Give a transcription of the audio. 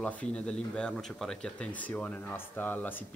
La fine dell'inverno c'è parecchia tensione nella stalla, si